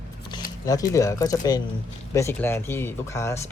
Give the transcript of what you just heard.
แล้วที่เหลือก็จะเป็น Basic Land ที่ลูกค้า